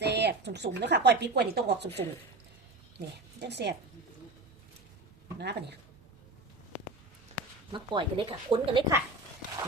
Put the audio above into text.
ซ่บสุ่มๆเนาะค่ะก้อยปีกล้วยนี่ต้องออกสุ่มๆนี่จังแซ่บ มาปะเนี่ย มาก้อยกันเลยค่ะคนกันเลยค่ะ